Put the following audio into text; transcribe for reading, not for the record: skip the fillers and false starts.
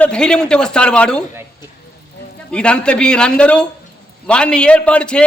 ధైర్యం ఉంటే వస్తాడు వాడు. ఇదంతా మీరందరూ వాడిని ఏర్పాటు.